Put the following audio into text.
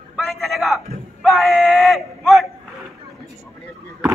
बाएं चलेगा, बाएं मुड़।